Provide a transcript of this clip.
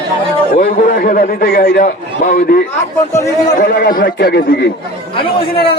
ওই গুড়া খেদা দিতে গিয়ে বা ওই কলা গাছ রাখিয়া গেছি কি।